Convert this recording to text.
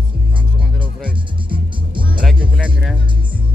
Hangt ze gewoon eroverheen. Ruikt ook lekker, hè?